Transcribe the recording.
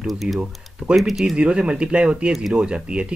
0। तो कोई भी चीज़ 0 से मल्टीप्लाई होती है 0 हो जाती है, ठीक।